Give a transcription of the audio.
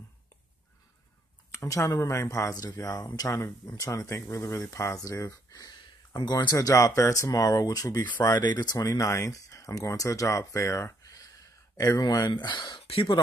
I'm trying to remain positive, y'all. I'm trying to think really, really positive. I'm going to a job fair tomorrow, which will be Friday the 29th. I'm going to a job fair. People don't.